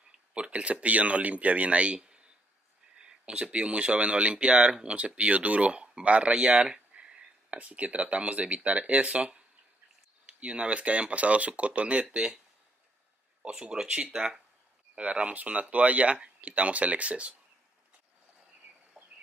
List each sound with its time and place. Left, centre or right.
0.3 s speech: right
2.0 s a sound: centre
3.0 s speech: centre
10.4 s speech: right
13.4 s speech: centre
15.0 s speech: right
19.0 s chicken: centre